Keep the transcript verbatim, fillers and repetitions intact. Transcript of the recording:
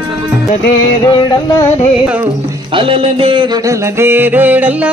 నేరేడల్లా అలల నేరేడల నేరేడల్లా.